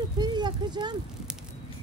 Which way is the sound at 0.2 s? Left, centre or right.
Centre.